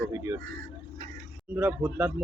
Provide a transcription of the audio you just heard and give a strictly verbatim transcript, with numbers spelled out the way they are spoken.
ভিডিওটি। বন্ধুরা, ভূতনাথ।